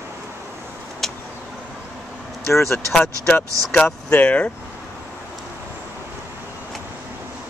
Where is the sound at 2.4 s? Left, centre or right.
Left.